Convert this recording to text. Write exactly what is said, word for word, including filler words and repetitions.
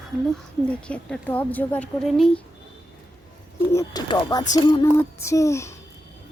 হলো, দেখি একটা টব জোগাড় করে নিই। এই একটা টব আছে মনে হচ্ছে।